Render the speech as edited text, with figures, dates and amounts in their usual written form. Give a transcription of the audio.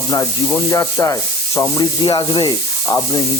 আপনার জীবনযাত্রায় সমৃদ্ধি আসবে। আপনি।